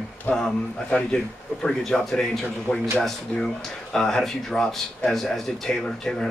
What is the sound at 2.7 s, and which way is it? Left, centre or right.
Speech, centre.